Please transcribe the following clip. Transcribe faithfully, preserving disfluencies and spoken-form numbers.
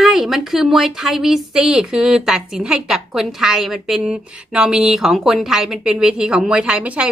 มันคือมวยไทย วี ซี คือตัดสินให้กับคนไทยมันเป็นนอมินีของคนไทยมันเป็นเวทีของมวยไทยไม่ใช่